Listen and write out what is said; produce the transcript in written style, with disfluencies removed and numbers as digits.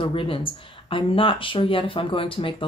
The ribbons. I'm not sure yet if I'm going to make the